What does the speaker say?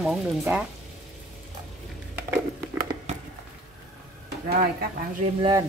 Muỗng đường cát. Rồi các bạn rim lên.